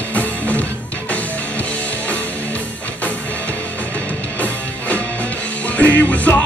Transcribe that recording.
Well, he was